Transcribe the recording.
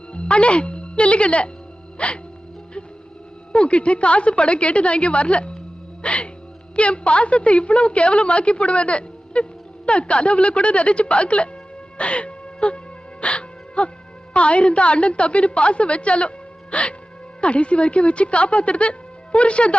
அண்ணே நில்லுங்கண்ணே. உன்கிட்ட காசு பணம் கேட்டு நான் இங்க வரல. என் பாசத்தை இவ்வளவு கேவலமாக்கி போடுவேன்னு நான் கனவுல கூட நினைச்சு பார்க்கல. ஆயிரம் தான் அண்ணன் தம்பின்னு பாசம் வச்சாலும் கடைசி வரைக்கும் வச்சு காப்பாத்துறது புருஷன்.